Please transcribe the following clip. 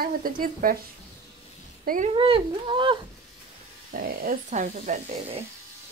With the toothbrush. Make it rain. Ah. Alright, it's time for bed, baby.